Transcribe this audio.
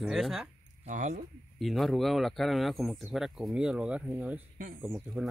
Esa. Ajá. Y no ha arrugado la cara, ¿verdad? Como que fuera comida, lo agarra una vez. Como que fuera una